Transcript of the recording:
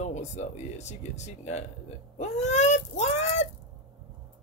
So and so. Yeah, she not. What? What?